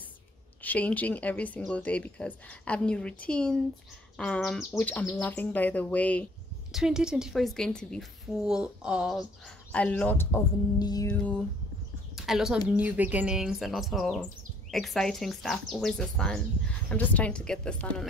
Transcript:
Changing every single day because I have new routines, which I'm loving, by the way. 2024 is going to be full of a lot of new beginnings, a lot of exciting stuff. Always the sun. I'm just trying to get the sun on.